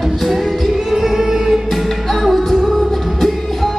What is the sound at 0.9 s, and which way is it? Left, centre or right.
Music, centre.